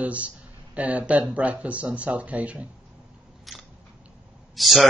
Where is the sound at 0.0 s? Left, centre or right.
Right.